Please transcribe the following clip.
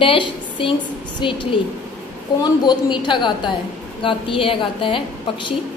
Dash sings sweetly, कौन बहुत मीठा गाता है, गाती है, गाता है? पक्षी।